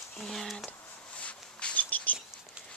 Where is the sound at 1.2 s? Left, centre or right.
Left.